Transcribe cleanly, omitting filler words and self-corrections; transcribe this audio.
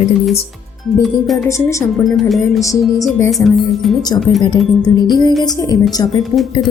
দিয়েছি। বেকিং পাউডারের সঙ্গে সম্পূর্ণ ভালোভাবে মিশিয়ে নিয়েছি। ব্যাস, আমাদের এখানে চপের ব্যাটার কিন্তু রেডি হয়ে গেছে। এবার চপের পুরটা।